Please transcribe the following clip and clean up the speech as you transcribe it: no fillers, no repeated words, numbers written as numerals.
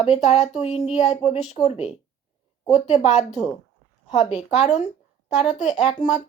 তবে তারা তো ইন্ডিয়ায় প্রবেশ করতে বাধ্য হবে, কারণ তারা তো একমাত্র।